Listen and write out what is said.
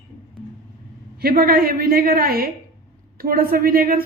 हे बघा, हे विनेगर आहे. थोडंसं विनेगर.